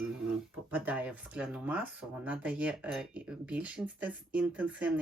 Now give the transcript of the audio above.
попадає в скляну масу, вона дає більш інтенсивний.